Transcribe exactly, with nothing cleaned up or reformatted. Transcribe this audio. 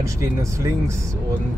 Anstehendes links und